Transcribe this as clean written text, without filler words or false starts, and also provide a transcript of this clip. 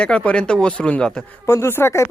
संध्याकाळपर्यंत ओसरून जातं. पण दुसरा काही.